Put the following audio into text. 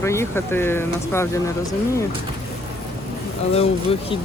Проїхати насправді не розумію. Але у вихід.